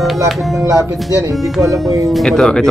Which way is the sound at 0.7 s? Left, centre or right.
Right.